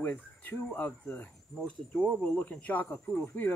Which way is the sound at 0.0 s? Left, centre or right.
Left.